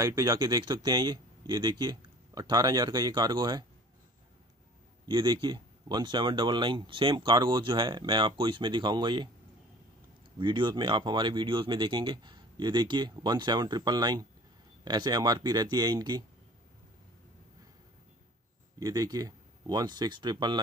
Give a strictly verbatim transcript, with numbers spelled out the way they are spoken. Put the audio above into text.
Site पे जाके देख सकते हैं। ये ये देखिए अट्ठारह हज़ार का ये कार्गो है। ये देखिए one seven double nine same cargo जो है मैं आपको इसमें दिखाऊंगा। ये वीडियोस में आप हमारे वीडियोस में देखेंगे। ये देखिए one seven triple nine ऐसे M R P रहती है इनकी। ये देखिए one six triple nine.